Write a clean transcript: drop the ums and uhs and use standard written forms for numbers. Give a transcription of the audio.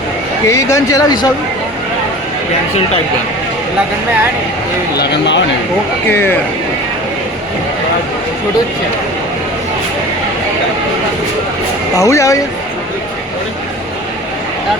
કેવી ગન છે એલા વિશાલ? Pencil type gun. લગનમાં આવે ને એવી. લગનમાં આવે ને એવી. ઓકે. છોટું જ છે. આવું જ આવે છે.